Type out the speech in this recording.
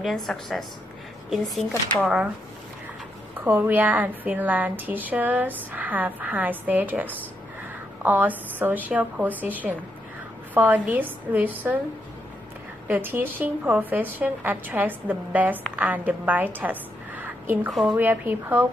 Success. In Singapore, Korea and Finland, teachers have high status or social position. For this reason, the teaching profession attracts the best and the brightest. In Korea, people